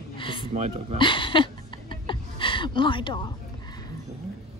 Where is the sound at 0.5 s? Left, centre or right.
Right.